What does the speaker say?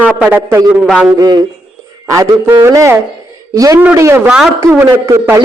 படத்தையும் வாங்கு. அதுபோல என்னுடைய வாக்கு உனக்கு.